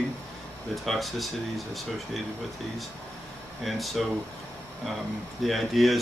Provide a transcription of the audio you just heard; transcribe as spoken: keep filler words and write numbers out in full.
The toxicities associated with these. And so um, the idea is